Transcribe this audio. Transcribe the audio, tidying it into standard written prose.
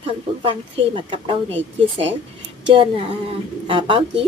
Thân Phương Văn khi mà cặp đôi này chia sẻ trên báo chí.